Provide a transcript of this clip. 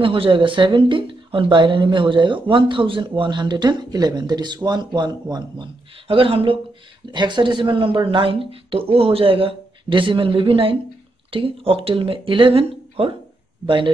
में हो जाएगा 17 और बाइनरी में हो जाएगा 1111, that is 1111। अगर हम लोग हेक्साडेसिमल नंबर 9 तो वो हो जाएगा डेसिमल में भी 9, ठीक है, ऑक्टल में 11 और बाइनरी।